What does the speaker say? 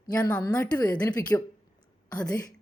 ഞാൻ നന്നായിട്ട് വേദനിപ്പിക്കും. അതെ.